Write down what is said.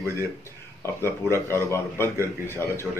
बजे अपना पूरा कारोबार बंद करके इंशाअल्लाह छोटे।